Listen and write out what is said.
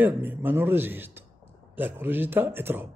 Ma non resisto. La curiosità è troppa.